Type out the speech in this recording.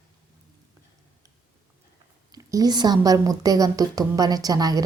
ಈ ಸಾಂಬಾರು ಮುದ್ದೆಗಂತೂ ತುಂಬಾ ಚೆನ್ನಾಗಿರುತ್ತೆ.